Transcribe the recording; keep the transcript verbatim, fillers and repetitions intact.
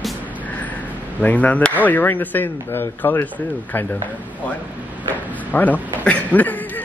Laying down there. Oh, you're wearing the same uh, colors too, kind of. Oh, I know. I know.